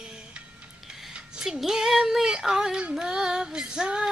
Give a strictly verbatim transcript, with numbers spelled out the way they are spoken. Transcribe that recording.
To give me all your love is all.